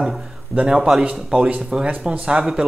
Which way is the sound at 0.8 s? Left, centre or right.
Centre.